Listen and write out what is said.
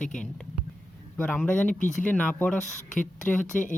Second. এবার আমরা জানি পিছলে না পড়ার ক্ষেত্রে হচ্ছে।